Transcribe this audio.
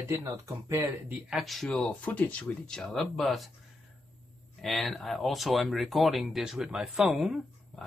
I did not compare the actual footage with each other, and I also am recording this with my phone.